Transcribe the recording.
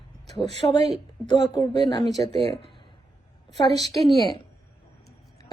তো সবাই দোয়া করবেন আমি যাতে ফারিসকে নিয়ে।